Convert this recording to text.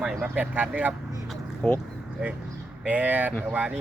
ใหม่มาแปดคันด้วยครับ หก เอ้ยแปดเอาวานี่